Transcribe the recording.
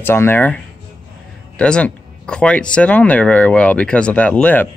It's on there. Doesn't quite sit on there very well because of that lip.